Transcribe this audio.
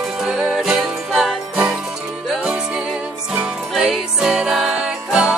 Bird in flight back to those hills, the place that I call.